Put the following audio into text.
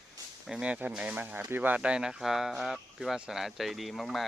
แม่ๆท่านไหนมาหาพี่วาดได้นะครับ พี่วาสนาใจดีมากๆ